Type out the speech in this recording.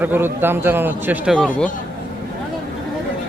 গরুর দাম জানানোর চেষ্টা করব।